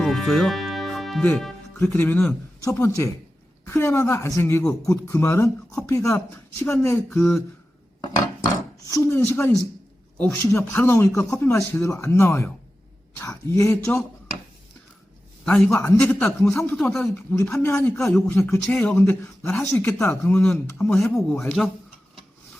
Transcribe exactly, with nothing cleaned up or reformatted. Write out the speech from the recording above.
없어요. 근데 그렇게 되면은 첫 번째, 크레마가 안 생기고 곧 그 말은 커피가 시간 내에 그 쑥내는 시간이 없이 그냥 바로 나오니까 커피 맛이 제대로 안 나와요. 자, 이해했죠? 난 이거 안 되겠다. 그러면 상품만 따로 우리 판매하니까 요거 그냥 교체해요. 근데 난 할 수 있겠다. 그러면은 한번 해보고, 알죠?